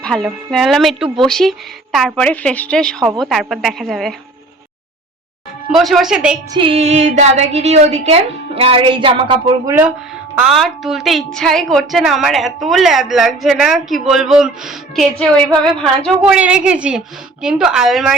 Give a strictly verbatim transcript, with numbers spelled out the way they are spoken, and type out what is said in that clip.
ভালো। ভাবলাম একটু বসি, তারপরে ফ্রেশ ট্রেশ হবো, তারপর দেখা যাবে। বসে বসে দেখছি দাদাগিরি ওদিকে, আর এই জামা কাপড়গুলো আর তুলতে ইচ্ছাই করছে না আমার, এত ল্যাদ লাগছে না কি বলবো। কেচে ওইভাবে ভাঁজও করে রেখেছি, কিন্তু আলমারি।